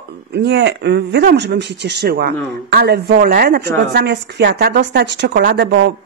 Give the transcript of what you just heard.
Nie, wiadomo, żebym się cieszyła, No. ale wolę na przykład zamiast kwiata dostać czekoladę, bo